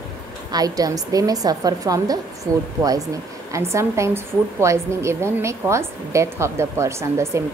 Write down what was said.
items, they may suffer from the food poisoning, and sometimes food poisoning even may cause death of the person. The